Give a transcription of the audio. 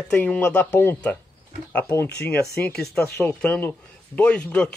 Tem uma da ponta, a pontinha assim, que está soltando dois brotinhos.